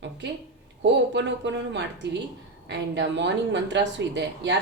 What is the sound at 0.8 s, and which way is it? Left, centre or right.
Speech, right.